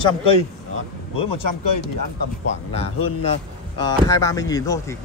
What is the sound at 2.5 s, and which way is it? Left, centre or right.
Speech, centre.